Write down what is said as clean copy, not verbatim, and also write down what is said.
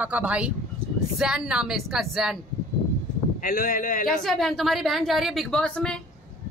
का भाई जैन नाम है इसका, जैन। Hello hello hello. कैसे है बहन? तुम्हारी बहन जा रही है बिग बॉस में।